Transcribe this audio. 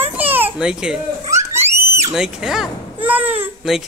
नहीं खे, नहीं खे, नहीं।